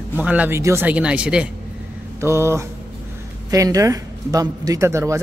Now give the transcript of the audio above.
Moikhan la video sai kena aise de. To fender, duita darwaza.